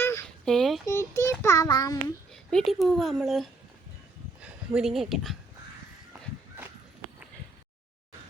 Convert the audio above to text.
വീട്ടിൽ പോവാം. വീട്ടിൽ പോവാ നമ്മൾ. മുരിങ്ങയ്ക്ക.